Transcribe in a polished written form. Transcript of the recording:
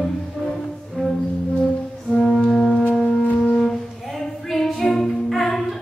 Every duke and